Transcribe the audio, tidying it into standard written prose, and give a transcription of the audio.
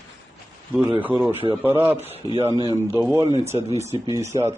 Дуже хороший апарат, я ним довольний, це 250.